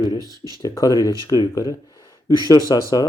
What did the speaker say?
Veriyoruz. İşte color ile çıkıyor yukarı. 3-4 saat sonra.